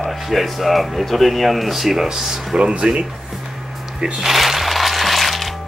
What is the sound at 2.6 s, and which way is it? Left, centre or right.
Speech, right.